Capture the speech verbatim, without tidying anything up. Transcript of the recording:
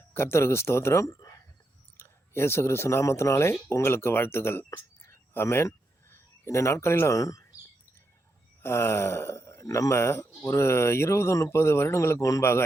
கர்த்தருக்கு ஸ்தோத்திரம். இயேசு கிறிஸ்து நாமத்தினாலே உங்களுக்கு வாழ்த்துக்கள். ஆமென். இந்த நாட்களிலும் நம்ம ஒரு இருபது முப்பது வருடங்களுக்கு முன்பாக.